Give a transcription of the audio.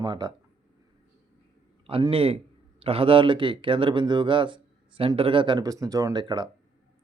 అన్నమాట. అన్ని రహదారులకి కేంద్ర బిందువుగా, సెంటర్గా కనిపిస్తుంది చూడండి ఇక్కడ.